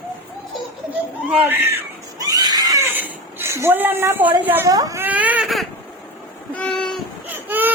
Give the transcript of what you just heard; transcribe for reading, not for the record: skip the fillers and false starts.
হ্যাঁ, বললাম না পরে যাব।